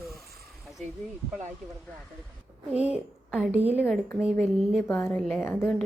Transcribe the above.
പക്ഷേ ഇത് ഇപ്പോഴായിരിക്കും ഇവിടുത്തെ ആൾക്കാർ. ഈ അടിയിൽ കിടക്കുന്ന ഈ വലിയ പാറല്ലേ, അത്.